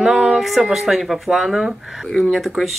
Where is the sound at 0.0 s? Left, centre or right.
Centre.